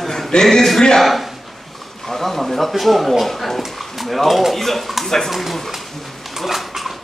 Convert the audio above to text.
連日クリア。あかんな、狙ってこう、もう。狙おう。いいぞ、いいぞ。そうだ。